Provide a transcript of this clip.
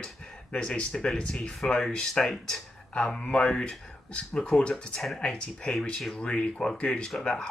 There's a stability flow state mode. It records up to 1080p, which is really quite good. It's got that